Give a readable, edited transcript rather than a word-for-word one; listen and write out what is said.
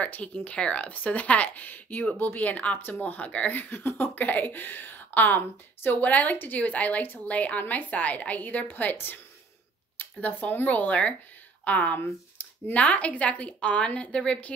Taking care of so that you will be an optimal hugger. Okay. So what I like to do is I like to lay on my side. I either put the foam roller, not exactly on the rib cage.